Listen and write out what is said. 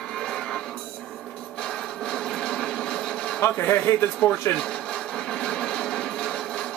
Okay, I hate this portion.